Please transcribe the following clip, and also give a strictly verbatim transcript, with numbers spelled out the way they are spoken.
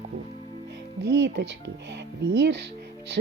Діточки, вірш.